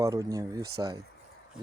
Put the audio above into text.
Пару днів і все.